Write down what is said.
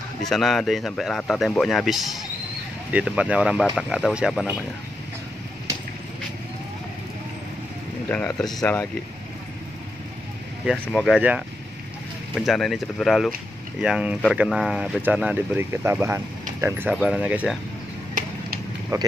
Di sana ada yang sampai rata temboknya habis. Di tempatnya orang Batak, nggak tahu siapa namanya. Ini udah nggak tersisa lagi. Ya, semoga aja bencana ini cepat berlalu. Yang terkena bencana diberi ketabahan dan kesabaran ya guys ya. Oke.